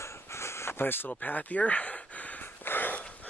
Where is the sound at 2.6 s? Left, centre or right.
Left.